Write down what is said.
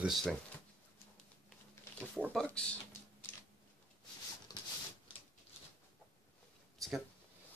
This thing. For $4. It's got.